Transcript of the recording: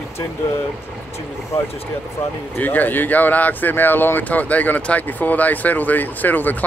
Intend to continue the protest out the front here today. You go and ask them how long they're going to take before they settle the claim.